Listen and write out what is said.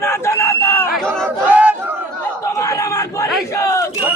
জনতা, তোমার আমার পরিষদ।